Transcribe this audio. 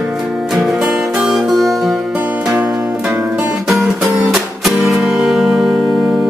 (no speech)